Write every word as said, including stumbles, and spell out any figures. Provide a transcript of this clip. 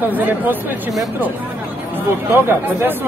Za nepostojeći metro. Zbog toga, pa gde su